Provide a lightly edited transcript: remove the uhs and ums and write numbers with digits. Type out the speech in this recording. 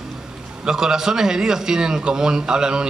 Los corazones heridos tienen hablan un